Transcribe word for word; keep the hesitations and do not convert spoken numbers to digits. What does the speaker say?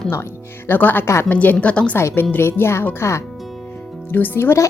หน่อย แล้วก็อากาศมันเย็นก็ต้องใส่เป็นเดรสยาวค่ะ ดูซิว่าได้